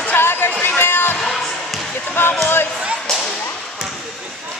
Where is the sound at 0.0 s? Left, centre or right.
Left.